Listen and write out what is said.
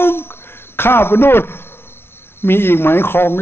ง ข้าไปโน่น มีอีกไหมคลอง